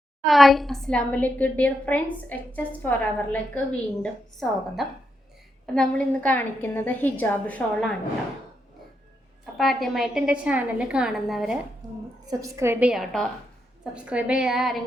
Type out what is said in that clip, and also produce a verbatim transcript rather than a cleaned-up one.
Hi, അസ്സലാമു അലൈക്കും dear friends, H S four അവറിലേക്ക് വീണ്ടും സ്വാഗതം. അപ്പം നമ്മളിന്ന് കാണിക്കുന്നത് ഹിജാബ് ഷോളാണ് കേട്ടോ. അപ്പോൾ ആദ്യമായിട്ട് എന്റെ ചാനൽ കാണുന്നവർ സബ്സ്ക്രൈബ് ചെയ്യാം കേട്ടോ. സബ്സ്ക്രൈബ് ചെയ്യാൻ ആരെങ്കിലും.